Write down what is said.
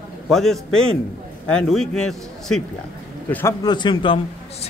Causes pain and weakness, Sepia. তো সবগুলো symptom.